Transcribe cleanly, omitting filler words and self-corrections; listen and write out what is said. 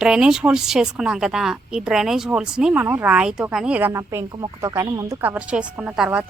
Drainage holes చేసుకున్నాం కదా, ఈ డ్రైనేజ్ హోల్స్ని మనం రాయితో కానీ ఏదన్నా పెంకు ముక్కతో కానీ ముందు కవర్ చేసుకున్న తర్వాత.